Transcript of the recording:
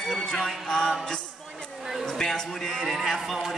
Little joint, just bounce with it and have fun with it.